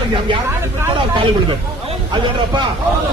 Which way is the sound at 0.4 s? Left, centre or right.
Right.